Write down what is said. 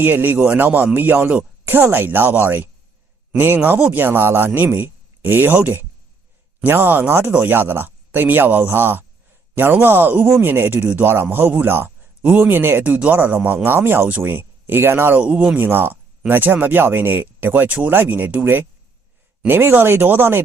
ရဲ့လေကိုအနောက်မှမီအောင်လို့ခတ်လိုက်လာပါတယ်။နင်ငါးဖို့ပြန်လာလားနှင်းမေ။အေးဟုတ်တယ်။ညငါးတော်တော်ရသလား။တိတ်မရပါဘူးဟာ။ညတော့ကဦးဘိုးမြင့်နဲ့အတူတူသွားတာမဟုတ်ဘူးလား။ဦးဘိုးမြင့်နဲ့အတူသွားတာတော့မှငါးမရဘူးဆိုရင်ဧကနာတော့ဦးဘိုးမြင့်ကငါချက်မပြဘဲနဲ့တကွက်ချိုလိုက်ပြီနဲ့တူတယ်။နေမေကလေးဒေါသနဲ့